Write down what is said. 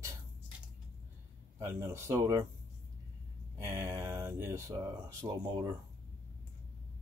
Out of Minnesota, and this slow motor.